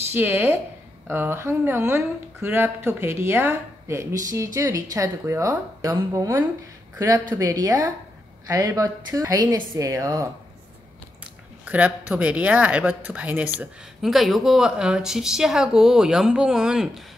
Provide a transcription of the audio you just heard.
집시의 학명은 그랍토베리아, 네, 미시즈 리차드고요. 연봉은 그랍토베리아 알버트 바이네스예요. 그랍토베리아 알버트 바이네스. 그러니까 요거 집시하고 연봉은